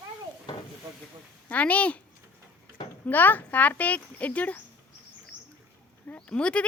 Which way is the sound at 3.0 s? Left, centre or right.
Left.